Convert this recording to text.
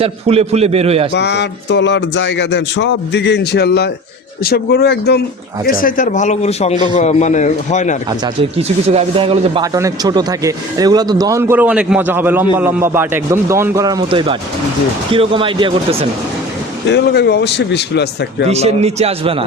আর ফুলে ফুলে বের হয়ে আসছে। বার তলার জায়গা দেন সব দিকে ইনশাল্লাহ। এসব গরু একদম এর চাইতে আর ভালো গরু সংগ্রহ মানে হয় না আর কি। আচ্ছা আচ্ছা, কিছু কিছু গাভি দেখা গেল যে বাট অনেক ছোট থাকে, আর এগুলো তো দহন করেও অনেক মজা হবে, লম্বা লম্বা বাট, একদম দহন করার মতোই বাট। কিরকম আইডিয়া করতেছেন? এগুলো গাভী অবশ্যই 20 প্লাস থাকবে। 20-এর নিচে আসবে না।